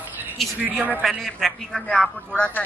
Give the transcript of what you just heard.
इस वीडियो में पहले प्रैक्टिकल में आपको थोड़ा सा।